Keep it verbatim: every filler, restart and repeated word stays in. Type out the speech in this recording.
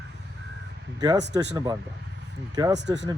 Gas station بند، gas station.